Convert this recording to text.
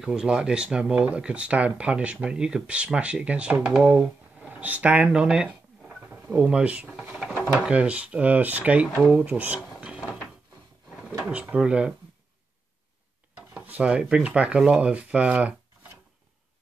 Like this no more that could stand punishment. You could smash it against a wall, stand on it, almost like a skateboard. Or it was brilliant. So it brings back a lot of